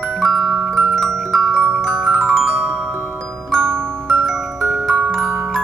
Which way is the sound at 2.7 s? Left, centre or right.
Right.